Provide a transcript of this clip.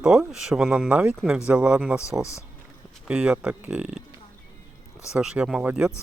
То, що вона навіть не взяла насос. І я такий: все ж я молодець.